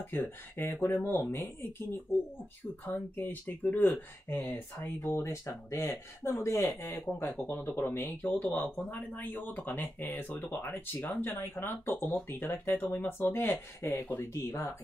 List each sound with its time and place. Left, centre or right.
0.0 s speech: left
5.1 s speech: left
7.4 s speech: left